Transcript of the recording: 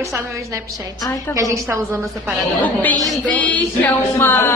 Postar no meu Snapchat. Ai, tá que a gente tá usando essa parada. O Bimby, que é uma...